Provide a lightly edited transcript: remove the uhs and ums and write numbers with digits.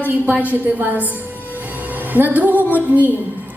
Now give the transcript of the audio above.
Раді бачити вас на другому дні.